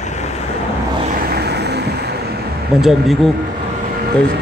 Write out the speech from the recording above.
먼저 미국